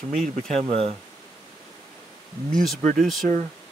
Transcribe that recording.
For me to become a music producer.